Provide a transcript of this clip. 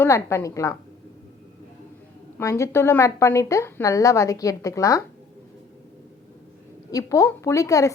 Add பண்ணிக்கலாம். மஞ்சத்தூளும் add பண்ணிவிட்டு நல்லா வதக்கி எடுத்துக்கலாம். இப்போது புளி.